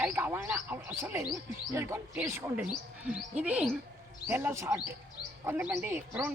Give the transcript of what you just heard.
కావాలన్నా అవసరం లేదు, వేసుకొని టేస్ట్ ఉంటుంది. ఇది తెల్ల సాల్ట్. కొంతమంది బ్రౌన్.